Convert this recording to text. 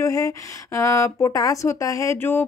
जो है पोटास होता है जो।